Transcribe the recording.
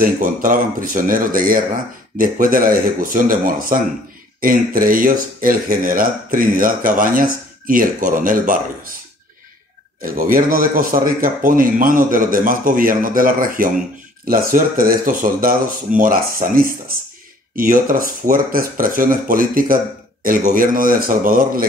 Se encontraban prisioneros de guerra después de la ejecución de Morazán, entre ellos el general Trinidad Cabañas y el coronel Barrios. El gobierno de Costa Rica pone en manos de los demás gobiernos de la región la suerte de estos soldados morazanistas y otras fuertes presiones políticas. El gobierno de El Salvador le